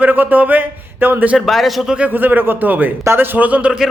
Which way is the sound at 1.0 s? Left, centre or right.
Right.